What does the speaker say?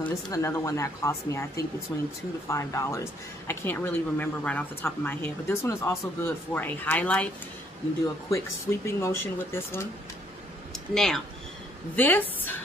And this is another one that cost me, I think, between $2 to $5. I can't really remember right off the top of my head, but this one is also good for a highlight. You can do a quick sweeping motion with this one. Now, this